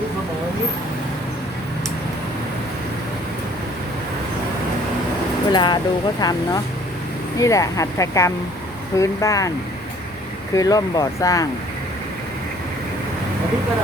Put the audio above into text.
เวลาดูเขาทำเนาะ นี่แหละหัตถกรรมพื้นบ้าน คือร่มบ่อสร้าง อันนี้ก็